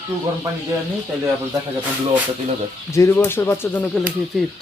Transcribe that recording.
একটু গরম পানি দিয়ে নিই, তাহলে আবার দেখা যায় আপনার দুলো অবস্থা চলে যায়। জিরো বয়সের বাচ্চার জন্য কি ফিট?